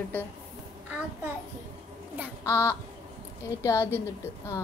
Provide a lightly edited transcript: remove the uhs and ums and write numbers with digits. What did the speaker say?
തൊട്ട്. ആ, ഏറ്റവും ആദ്യം തൊട്ട്. ആ.